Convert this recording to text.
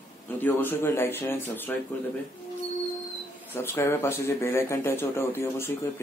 অতি অবশ্যই করে like, share and subscribe করে দেবে। সাবস্ক্রাইবের পাশে যে বেল আইকনটা আছে ওটা অতি অবশ্যই করে।